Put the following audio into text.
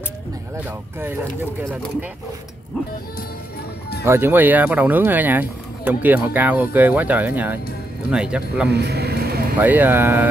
Này lấy đồ kê lên chứ kê lên cũng khét. Rồi chuẩn bị bắt đầu nướng rồi cả nhà. Trong kia họ cao ok quá trời cả nhà. Chỗ này chắc Lâm phải.